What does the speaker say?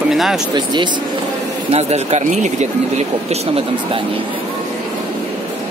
Напоминаю, что здесь нас даже кормили где-то недалеко, точно в этом здании.